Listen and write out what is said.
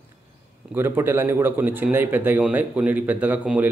గొర్రె పొట్టేలన్నీ కూడా కొన్ని చిన్నవి పెద్దగా ఉన్నాయి, కొన్ని పెద్దగా కొమ్ములు.